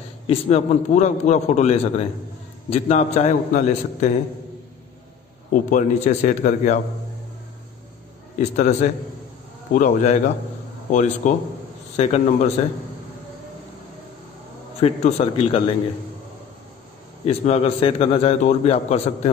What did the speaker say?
इसमें अपन पूरा पूरा फ़ोटो ले सक रहे हैं, जितना आप चाहें उतना ले सकते हैं। ऊपर नीचे सेट करके आप इस तरह से पूरा हो जाएगा। और इसको सेकंड नंबर से fit to circle कर लेंगे। इसमें अगर सेट करना चाहे तो और भी आप कर सकते हैं।